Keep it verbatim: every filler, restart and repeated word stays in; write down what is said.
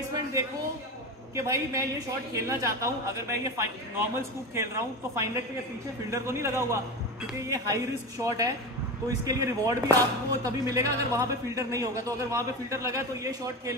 Placement देखो कि भाई मैं ये शॉट खेलना चाहता हूँ, अगर मैं ये नॉर्मल स्कूप खेल रहा हूँ तो फाइन लेग के पीछे फील्डर तो नहीं लगा हुआ, क्योंकि ये high risk shot है, तो इसके लिए रिवॉर्ड भी आपको तभी मिलेगा अगर वहाँ पे फील्डर नहीं होगा। तो अगर वहाँ पे फील्डर लगा है तो ये शॉट खेल।